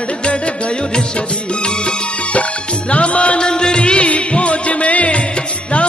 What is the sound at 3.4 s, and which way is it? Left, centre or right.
Music, left.